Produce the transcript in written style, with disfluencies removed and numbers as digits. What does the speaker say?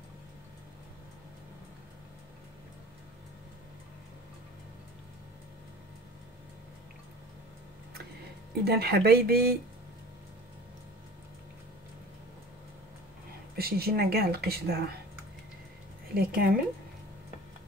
إذا حبايبي باش يجينا كاع القشده عليه كامل.